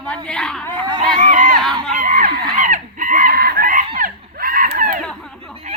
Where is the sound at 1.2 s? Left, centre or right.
Right.